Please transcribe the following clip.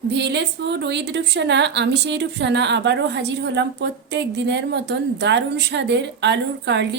Village food with Rupsana, আমি সেই রূপসানা আবারও হাজির হলাম প্রত্যেক দিনের মতন দারুণ স্বাদের আলুর কার্লি।